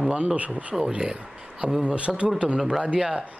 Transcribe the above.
मान लो सो हो जाएगा। अब सतगुरु तुमने बढ़ा दिया।